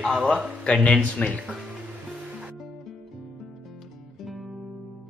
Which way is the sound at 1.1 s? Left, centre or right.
Left.